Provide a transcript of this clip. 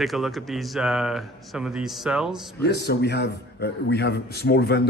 Take a look at these some of these cells. Yes, so we have small vendors.